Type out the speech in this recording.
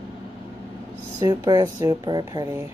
Super, super pretty.